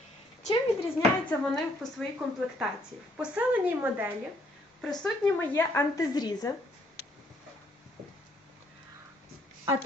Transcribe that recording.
Чим відрізняються вони по своїй комплектації? В посиленій моделі присутніми є антизрізи, а